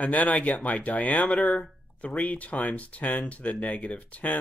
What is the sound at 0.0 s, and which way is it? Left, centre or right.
Speech, left.